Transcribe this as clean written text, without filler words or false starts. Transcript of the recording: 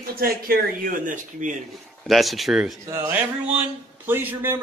People take care of you in this community. That's the truth. So everyone, please remember.